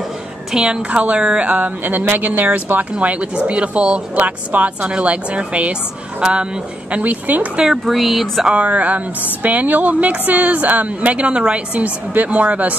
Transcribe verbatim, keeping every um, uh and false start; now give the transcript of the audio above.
tan color, um, and then Megan there is black and white with these beautiful black spots on her legs and her face. Um, and we think their breeds are um, spaniel mixes. Um, Megan on the right seems a bit more of a